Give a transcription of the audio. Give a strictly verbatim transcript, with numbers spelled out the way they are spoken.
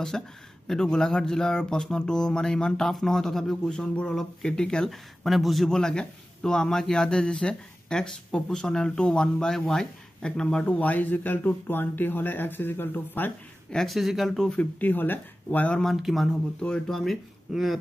আছে। এইটো গোলাঘাট জিলাৰ প্ৰশ্নটো মানে ইমান টাফ নহয়, তথাপিও কুৱেশ্যনবোৰ অলপ ক্ৰিটিকেল, মানে বুজিব লাগে। তো আমাক ইয়াতে দিছে x proportional to one by y। এক নম্বৰটো y is equal to twenty হ'লে x is equal to five, x is equal to fifty হ'লে ৱাইৰ মান কিমান হ'ব? তো এইটো আমি।